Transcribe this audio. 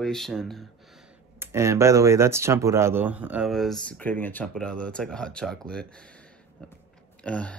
And by the way, that's champurrado. I was craving a champurrado. It's like a hot chocolate.